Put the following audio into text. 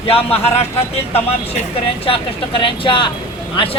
या महाराष्ट्रातील तमाम शेतकऱ्यांच्या, कष्टकऱ्यांच्या आशा.